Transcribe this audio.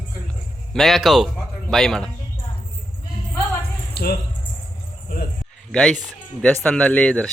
ಮೇಘಕ್ಕವು ಬಾಯ್ ಮಾಡ. ಗೈಸ್, ದೇವಸ್ಥಾನದಲ್ಲಿ ದರ್ಶನ.